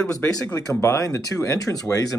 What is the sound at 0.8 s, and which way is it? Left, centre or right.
Speech, left.